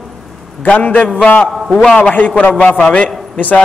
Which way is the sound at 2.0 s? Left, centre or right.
Left.